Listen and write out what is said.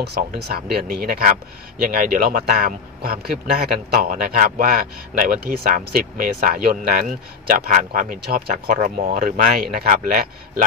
2-3 เดือนนี้นะครับยังไงเดี๋ยวเรามาตามความคืบหน้ากันต่อนะครับว่าในวันที่ 30 เมษายนนั้นจะผ่านความเห็นชอบจากครม.หรือไม่นะครับและ